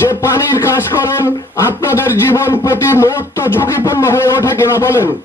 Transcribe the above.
যে পানির কাজ করেন, আপনাদের জীবন প্রতি মুহূর্ত ঝুঁকিপূর্ণ হয়ে ওঠে কিনা বলেন?